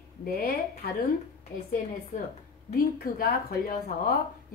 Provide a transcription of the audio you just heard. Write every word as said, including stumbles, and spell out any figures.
내 다른 에스엔에스 링크가 걸려서.